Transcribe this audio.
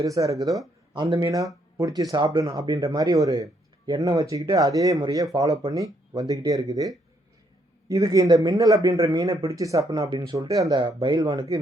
பெருசாக இருக்குதோ அந்த மீனை பிடிச்சி சாப்பிடணும் அப்படின்ற மாதிரி ஒரு எண்ணம் வச்சுக்கிட்டு அதே முறையை ஃபாலோ பண்ணி வந்துக்கிட்டே இருக்குது. இதுக்கு இந்த மின்னல் அப்படின்ற மீனை பிடிச்சி சாப்பிடணும் அப்படின்னு சொல்லிட்டு அந்த பயில்வானுக்கு.